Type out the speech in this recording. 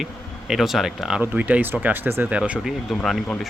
এটা হচ্ছে আরেকটা, আরও দুইটা স্টকে আসতেছে 1300D, একদম রানিং কন্ডিশন।